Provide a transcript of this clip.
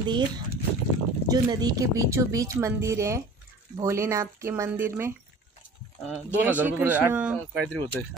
मंदिर जो नदी के बीचों बीच मंदिर है, भोलेनाथ के मंदिर में। 2000 रुपये आठ काहीतरी होतंय.